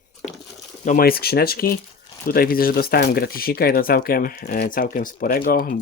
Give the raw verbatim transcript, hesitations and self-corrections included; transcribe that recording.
Do mojej skrzyneczki. Tutaj widzę, że dostałem gratisika i to całkiem, e, całkiem sporego.